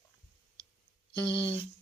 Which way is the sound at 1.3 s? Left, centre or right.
Left.